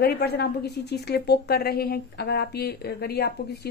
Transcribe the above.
अगर ये पर्सन आपको किसी चीज़ के लिए पोक कर रहे हैं, अगर ये आपको किसी चीज़